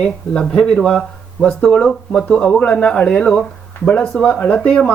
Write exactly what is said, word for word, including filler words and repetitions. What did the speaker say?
ಲಭ್ಯವಿರುವ ವಸ್ತುಗಳು ಮತ್ತು ಅವುಗಳನ್ನು ಅಳೆಯಲು ಬಳಸುವ ಅಳತೆಯ.